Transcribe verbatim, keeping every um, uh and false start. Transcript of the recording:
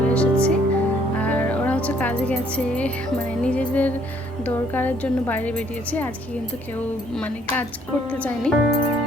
এসেছি। আর ওরা হচ্ছে কাজে গেছে, মানে নিজেদের দরকারের জন্য বাইরে বেরিয়েছে। আজকে কিন্তু কেউ মানে কাজ করতে চায়নি।